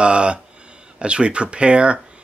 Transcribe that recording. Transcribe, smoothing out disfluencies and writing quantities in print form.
As we prepare.